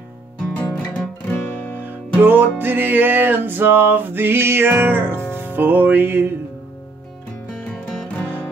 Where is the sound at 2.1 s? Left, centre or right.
Right.